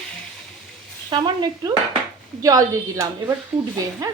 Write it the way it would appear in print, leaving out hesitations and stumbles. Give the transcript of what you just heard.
সামান্য একটু জল দিয়ে দিলাম, এবার ফুটবে। হ্যাঁ।